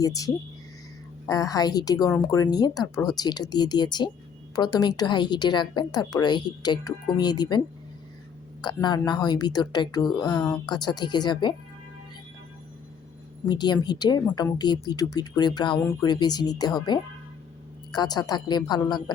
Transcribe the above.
দিয়েছি। হাই হিটে গরম করে নিয়ে তারপর হচ্ছে এটা দিয়ে দিয়েছি। প্রথমে একটু হাই হিটে রাখবেন, তারপরে হিটটা একটু কমিয়ে দিবেন, না না হয় ভিতরটা একটু কাঁচা থেকে যাবে। মিডিয়াম হিটে মোটামুটি পিট পিট করে ব্রাউন করে ভেজে নিতে হবে। কাঁচা থাকলে ভালো লাগবে।